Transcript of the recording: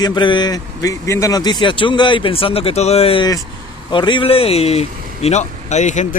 Siempre viendo noticias chungas y pensando que todo es horrible y no, hay gente.